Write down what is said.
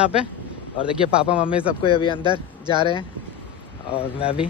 यहाँ पे। और देखिए पापा मम्मी सबको अभी अंदर जा रहे हैं और मैं भी।